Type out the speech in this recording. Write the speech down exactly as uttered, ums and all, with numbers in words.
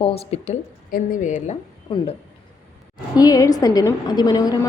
Hospital എന്നിവയെല്ലാം ഉണ്ട്. ഈ ഏഴ് സെൻറ്റിനും അതിമനോഹരമായ.